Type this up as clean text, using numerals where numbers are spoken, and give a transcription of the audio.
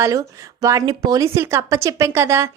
వాడిని పోలీసులకి అప్పచెప్పాం కదా.